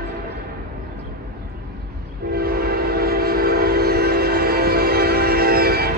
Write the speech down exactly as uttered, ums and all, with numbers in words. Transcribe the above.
(no speech)